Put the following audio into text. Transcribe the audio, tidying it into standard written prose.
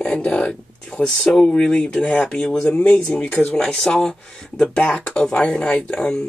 And was so relieved and happy. It was amazing because when I saw the back of Ironhide